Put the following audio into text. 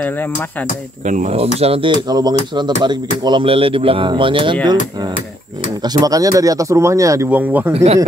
Lele emas ada itu. Kan mas. Oh, bisa nanti kalau Bang Yusran tertarik bikin kolam lele di belakang rumahnya kan, Dul? Iya. Kasih makannya dari atas rumahnya, dibuang-buang.